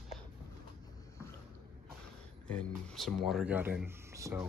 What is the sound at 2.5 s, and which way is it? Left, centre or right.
Speech, centre.